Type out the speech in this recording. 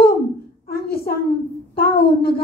Kung ang isang tao nag